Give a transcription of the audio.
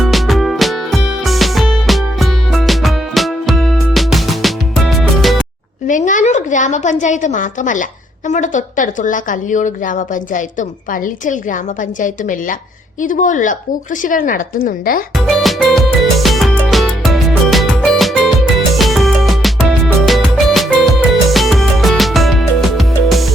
വെങ്ങാനൂർ ഗ്രാമപഞ്ചായത്ത് മാത്രമല്ല, നമ്മുടെ തൊട്ടടുത്തുള്ള കല്ലിയോട് ഗ്രാമപഞ്ചായത്തും പള്ളിച്ചൽ ഗ്രാമപഞ്ചായത്തുമെല്ലാം ഇതുപോലുള്ള പൂക്കൃഷികൾ നടത്തുന്നുണ്ട്.